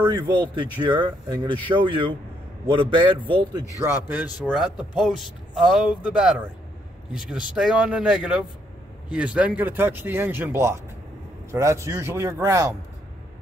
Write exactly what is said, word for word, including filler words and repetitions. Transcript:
Voltage here. I'm gonna show you what a bad voltage drop is. So we're at the post of the battery. He's gonna stay on the negative. He is then gonna touch the engine block. So that's usually your ground.